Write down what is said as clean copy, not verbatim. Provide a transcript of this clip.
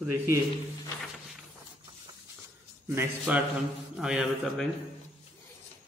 तो देखिए next part हम आगे यहाँ पे कर रहे हैं।